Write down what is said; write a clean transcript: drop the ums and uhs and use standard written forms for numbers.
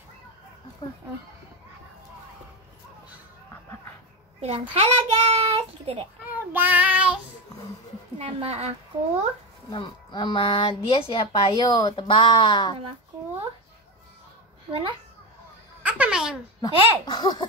Aku. Apa? Bilang halo guys, gitu deh. Halo guys. Nama aku. Nama dia siapa? Yo, tebak. Namaku gimana? Apa Mayang? Hey.